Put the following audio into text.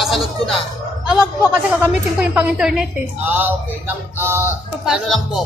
Sasalot ko na. Ah, wag po kasi gagamitin ko yung pang-internet eh. Ah, okay. Ano lang po.